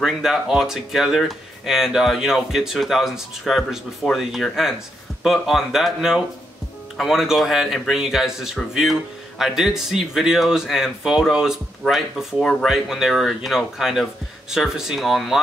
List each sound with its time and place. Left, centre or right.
0.0 s speech: centre
12.6 s speech: centre